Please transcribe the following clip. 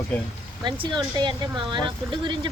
మంచిగా ఉంటాయి అంటే మా వారు ఆ ఫుడ్ గురించి.